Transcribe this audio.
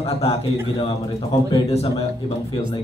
Atake yung ginawa mo rito compared sa mga ibang film na